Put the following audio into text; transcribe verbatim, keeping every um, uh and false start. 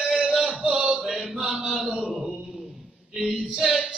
Pedazo de mamador, dice.